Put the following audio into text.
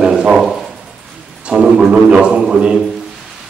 면서 저는 물론 여성분이.